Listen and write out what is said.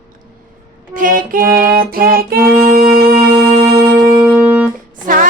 থেকে থেকে। সা।